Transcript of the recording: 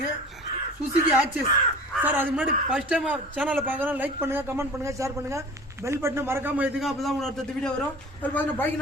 Suzuki access sir. அதுக்கு முன்னாடி first time சேனலை பார்க்குறோம், லைக் பண்ணுங்கள், கமெண்ட் பண்ணுங்கள், ஷேர் பண்ணுங்கள், பெல் பட்டனை மறக்காமல் எழுதுங்க. அப்போ தான் உங்களுக்கு அடுத்த வீடியோ வரும். அது பார்த்தீங்கன்னா பைக்.